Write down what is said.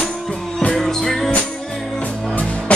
Compares with you.